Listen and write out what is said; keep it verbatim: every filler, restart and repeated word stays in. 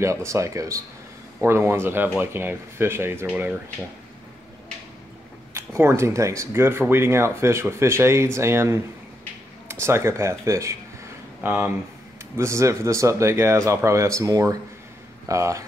Out the psychos, or the ones that have, like, you know, fish aids or whatever. So. Quarantine tanks, good for weeding out fish with fish aids and psychopath fish. Um, this is it for this update, guys. I'll probably have some more uh,